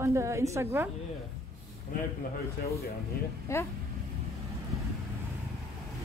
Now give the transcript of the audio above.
On the Instagram? Yeah. And they opened the hotel down here. Yeah.